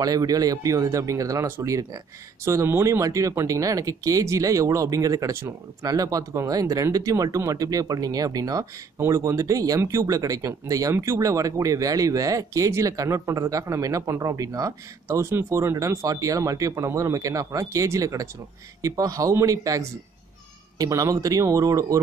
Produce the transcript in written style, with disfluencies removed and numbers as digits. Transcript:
பழைய வீடியோவில் எப்படி வந்தது அப்படிங்கிறதெல்லாம் நான் சொல்லியிருக்கேன். ஸோ இந்த மூணையும் மல்டிப்ளை பண்ணிட்டீங்கன்னா எனக்கு கேஜியில் எவ்வளோ அப்படிங்கிறது கிடச்சிடும். நல்லா பார்த்துக்கோங்க, இந்த ரெண்டுத்தையும் மட்டும் மல்டிப்ளை பண்ணீங்க அப்படின்னா உங்களுக்கு வந்துட்டு எம் கியூப்பில் கிடைக்கும். இந்த எம் கியூப்பில் வரக்கூடிய வேல்யூவை கேஜியில் கன்வெர்ட் பண்ணுறதுக்காக நம்ம என்ன பண்ணுறோம் அப்படின்னா 1440ஆல் மல்டிப்ளை பண்ணும்போது நமக்கு என்ன ஆகும்னா கேஜியில் கிடச்சிரும். இப்போ how many packs, இப்போ நமக்கு தெரியும் ஒரு ஒரு